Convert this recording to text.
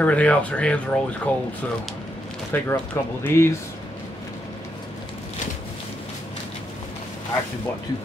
Everything else, her hands are always cold, so I'll take her up a couple of these. I actually bought two.